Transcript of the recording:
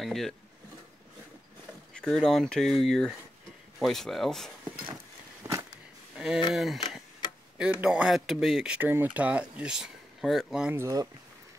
I can get it screwed onto your waste valve. And it don't have to be extremely tight, just where it lines up.